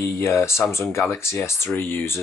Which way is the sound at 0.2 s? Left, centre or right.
Left.